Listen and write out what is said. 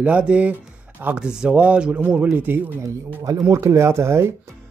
الولادة، عقد الزواج، والأمور واللي يعني وهالامور كلياتها هاي.